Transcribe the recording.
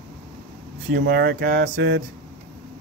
Fumaric acid.